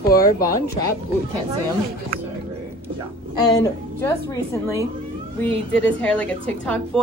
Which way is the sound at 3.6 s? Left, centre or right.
Centre.